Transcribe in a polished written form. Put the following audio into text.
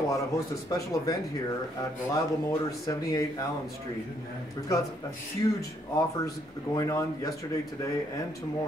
To host a special event here at Reliable Motors, 78 Allen Street. We've got a huge offers going on yesterday, today, and tomorrow.